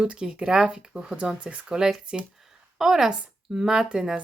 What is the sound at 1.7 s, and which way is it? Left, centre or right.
A woman's voice, centre.